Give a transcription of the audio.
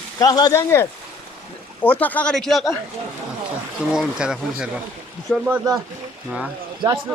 Kalk la Cengiz. Ortak kalk 2 dakika. Dur oğlum, telefon içeri bak. Bir şey olmaz la. Ha. Ders.